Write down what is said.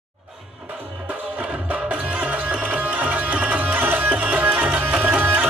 (no speech)